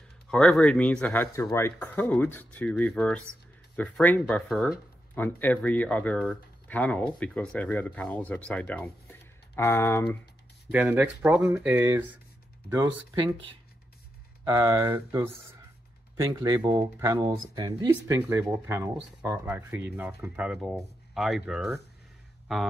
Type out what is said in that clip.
However, it means I had to write code to reverse the frame buffer on every other panel because every other panel is upside down. Then the next problem is those pink label panels and these pink label panels are actually not compatible either.